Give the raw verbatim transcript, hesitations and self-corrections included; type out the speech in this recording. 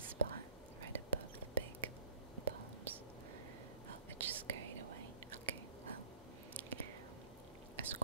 Spot right above the big palms. Oh, it just scurried away. Okay, well, a